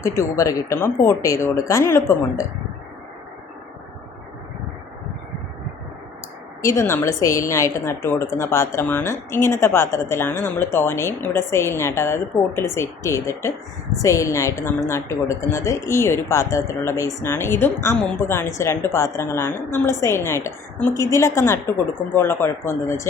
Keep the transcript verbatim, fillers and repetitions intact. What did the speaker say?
Tuber കിട്ടുമ്പം pot ചെയ്ത് കൊടുക്കാൻ എളുപ്പമുണ്ട്. ഇത് നമ്മൾ സെയിലിനായിട്ട് നട്ടു കൊടുക്കുന്ന പാത്രമാണ്. ഇങ്ങനത്തെ പാത്രത്തിലാണ് നമ്മൾ തോനയും ഇവിടെ സെയിലിനായിട്ട്, അതായത് പോട്ടിൽ സെറ്റ് ചെയ്തിട്ട് സെയിലിനായിട്ട് നമ്മൾ നട്ടു കൊടുക്കുന്നത് ഈ ഒരു പാത്രത്തിലുള്ള ബേസിനാണ്. ഇതും ആ മുമ്പ് കാണിച്ച രണ്ട് പാത്രങ്ങളാണ് നമ്മൾ സെയിലിനായിട്ട്. നമുക്കിതിലൊക്കെ നട്ടു കൊടുക്കുമ്പോൾ ഉള്ള കുഴപ്പം എന്തെന്ന് വെച്ചാൽ